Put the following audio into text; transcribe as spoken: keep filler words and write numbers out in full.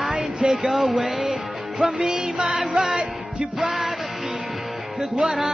And take away from me my right to privacy. 'Cause what I